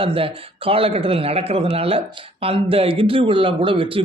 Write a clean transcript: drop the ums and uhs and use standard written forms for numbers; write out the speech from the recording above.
அந்த காலகட்டத்தில் நடக்கிறதுனால அந்த இன்டர்வியூலாம் கூட வெற்றி.